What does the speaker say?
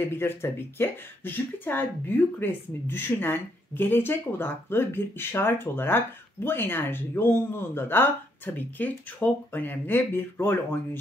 Tabii ki. Jüpiter büyük resmi düşünen, gelecek odaklı bir işaret olarak bu enerji yoğunluğunda da tabii ki çok önemli bir rol oynayacak.